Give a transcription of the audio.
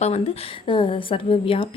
வந்து சர்வ வியாபி.